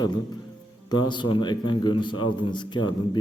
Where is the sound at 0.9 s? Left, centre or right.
Centre.